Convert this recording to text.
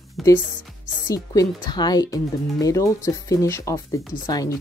this sequin tie in the middle to finish off the design. You